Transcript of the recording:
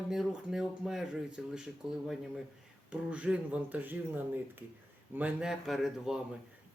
Рух не обмежується лише коливаннями пружин, вантажів на нитки, мене перед вами.